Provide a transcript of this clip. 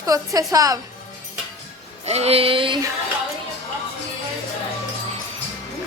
করছে সব। এই।